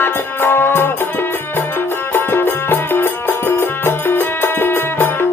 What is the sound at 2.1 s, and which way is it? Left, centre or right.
Music, left.